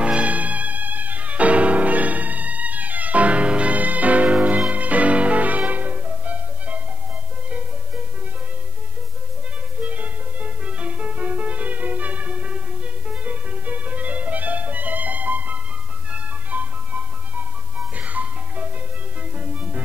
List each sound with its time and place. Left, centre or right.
0.0 s music: centre
9.8 s music: right